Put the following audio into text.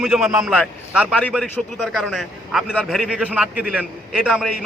জমার মামলায় তার পারিবারিক শত্রুতার কারণে আপনি তার ভেরিফিকেশন আটকে দিলেন, এটা আমরা এই।